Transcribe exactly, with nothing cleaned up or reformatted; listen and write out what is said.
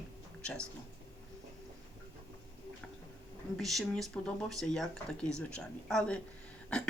Чесно. Більше мені сподобався, як такий звичайний. Але